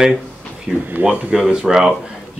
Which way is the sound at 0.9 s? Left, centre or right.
Right.